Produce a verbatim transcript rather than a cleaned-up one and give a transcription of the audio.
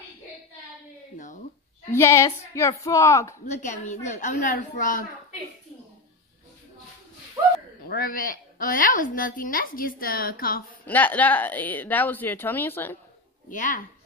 No. Yes, you're a frog. Look at me. Look, I'm not a frog. Ribbit. Oh, that was nothing. That's just a cough. That that that was your tummy or something? Yeah.